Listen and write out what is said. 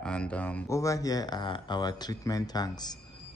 And over here are our treatment tanks.